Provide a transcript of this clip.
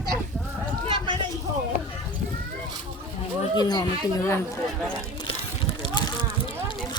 มากินหอมมากินอยู่เฮือน